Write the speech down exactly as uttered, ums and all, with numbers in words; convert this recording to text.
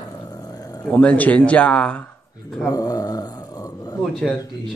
我们全家。你看，目前底。